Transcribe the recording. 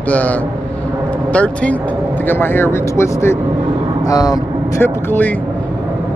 The 13th to get my hair retwisted. Typically,